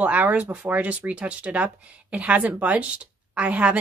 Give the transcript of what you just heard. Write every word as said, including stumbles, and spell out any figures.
Hours before I just retouched it up. It hasn't budged. I haven't.